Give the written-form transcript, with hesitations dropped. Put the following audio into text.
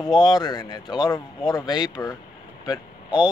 Water in it, a lot of water vapor, but all